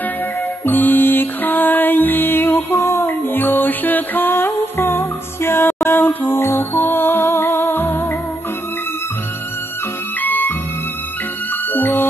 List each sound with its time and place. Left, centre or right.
0.7 s music: left
3.1 s music: left
10.2 s music: left
11.7 s music: left